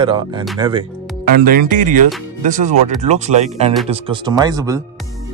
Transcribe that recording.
And Neve. And the interior, this is what it looks like, and it is customizable.